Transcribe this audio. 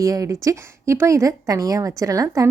ஆகிடுச்சு. இப்போ இதை தனியாக வச்சிடலாம்.